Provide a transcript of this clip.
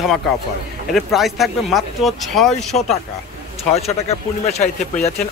ধামাকা অফার। এর প্রাইস থাকবে মাত্র 600 টাকা। 600 টাকা পূর্ণিমা শাড়িতে পেয়ে যাচ্ছেন।